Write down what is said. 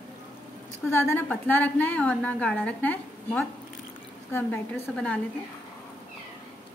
इसको ज़्यादा ना पतला रखना है और ना गाढ़ा रखना है बहुत। इसका हम बैटर से बना लेते हैं।